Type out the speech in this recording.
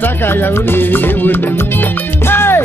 Saka ya ewo. Hey!